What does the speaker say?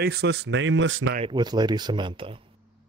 Faceless, nameless night with Lady Samantha.